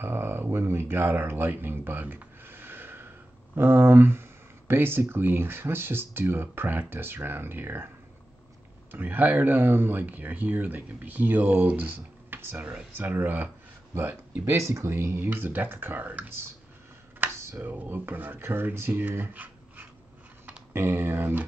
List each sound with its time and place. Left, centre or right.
0.0 s a sound: right
3.5 s speech: right
8.9 s speech: right
14.4 s speech: right
17.4 s a sound: right
17.6 s speech: right